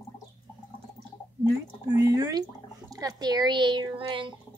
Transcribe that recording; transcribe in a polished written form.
Got the aerator in.